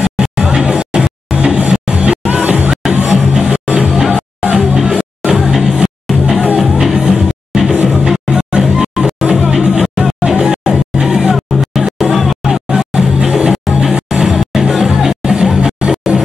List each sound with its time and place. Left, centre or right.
0.0 s music: centre
8.1 s music: centre
11.3 s music: centre
12.4 s music: centre